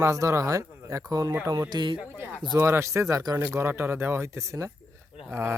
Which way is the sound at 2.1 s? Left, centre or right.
Right.